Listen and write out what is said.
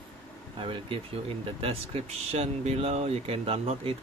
I will give you in the description below. You can download it.